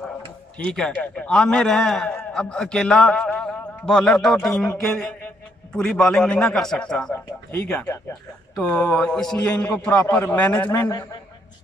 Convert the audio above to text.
ठीक है, आमिर हैं, अब अकेला बॉलर तो टीम के पूरी बॉलिंग नहीं ना कर सकता, ठीक है, तो इसलिए इनको प्रॉपर मैनेजमेंट।